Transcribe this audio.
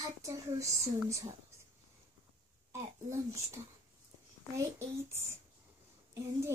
To her son's house at lunchtime. They ate and.